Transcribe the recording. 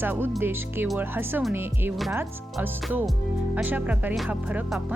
उद्देश केवळ हसवणे एवढाच असतो. अशा प्रकारे हा फरक आपण.